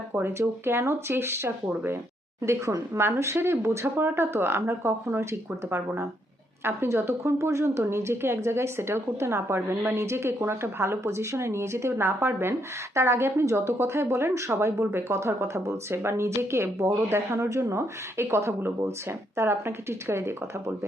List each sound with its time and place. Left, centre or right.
0.1 s speech: right